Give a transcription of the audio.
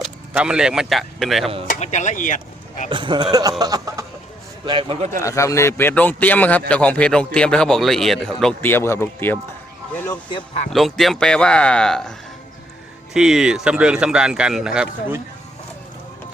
ถ้ามันแหลกมันจะเป็นไรครับ มันจะละเอียดครับ แหลกมันก็จะ ครับนี่เพจโรงเตรียมครับเจ้าของเพจโรงเตรียมนะครับบอกละเอียดครับโรงเตรียมครับโรงเตรียม เดี๋ยวลงเตรียมผัก โรงเตรียมแปลว่า ที่สำเริงสำราญกันนะครับ